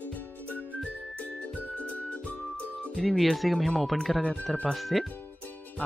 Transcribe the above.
ඉතින් VLC එක මෙහෙම ඕපන් කරගත්තට පස්සේ.